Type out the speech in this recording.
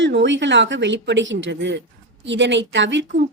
நோய்களாக வெளிப்படுகின்றது. இதனை தவிர்க்கும்.